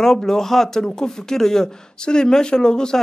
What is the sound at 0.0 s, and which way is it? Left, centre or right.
Speech, centre.